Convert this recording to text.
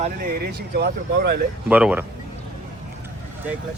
आलेले रेसिंगचं वासरू पाहू राहिले. त्या 1 लाख.